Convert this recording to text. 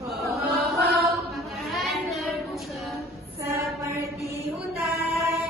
Ho, ho, ho. Makanan terbuka. Seperti hutan.